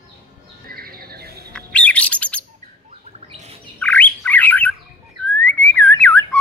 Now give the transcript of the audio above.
(no speech)